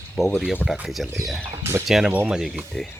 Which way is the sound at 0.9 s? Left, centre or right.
Centre.